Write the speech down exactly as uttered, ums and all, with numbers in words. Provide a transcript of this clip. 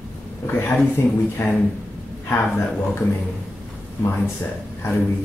Okay, how do you think we can have that welcoming mindset? How do we